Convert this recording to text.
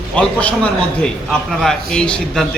অল্প সময়ের মধ্যেই আপনারা এই সিদ্ধান্তে।